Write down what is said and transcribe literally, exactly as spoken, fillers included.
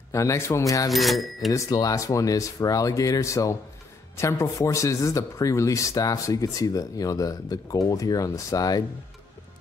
Now next one we have here, and this is the last one, is Feraligatr. So Temporal Forces, this is the pre-release staff, so you could see the, you know, the, the gold here on the side.